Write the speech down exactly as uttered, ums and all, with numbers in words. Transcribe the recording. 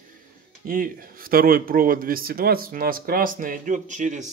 И второй провод двести двадцать у нас красный идет через.